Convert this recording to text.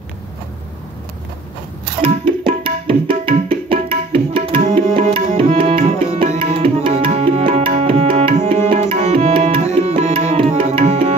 (no speech)